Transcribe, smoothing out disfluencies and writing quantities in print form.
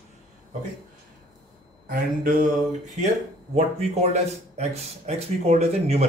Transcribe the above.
Okay, and here what we called as x we called as a numerator.